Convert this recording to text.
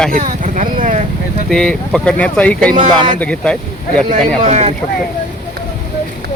आहेत, ते पकडण्याचाही काही मुलं आनंद घेत आहेत. या ठिकाणी आपण बघू शकतो.